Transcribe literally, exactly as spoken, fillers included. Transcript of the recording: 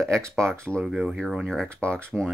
The Xbox logo here on your Xbox One.